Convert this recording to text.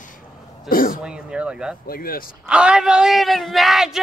Just swing in the air like that? Like this. I believe in magic!